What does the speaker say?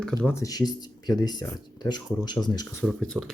26,50. Теж хороша знижка, 40%.